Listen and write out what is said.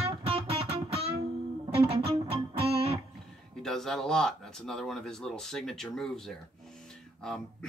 He does that a lot. That's another one of his little signature moves there.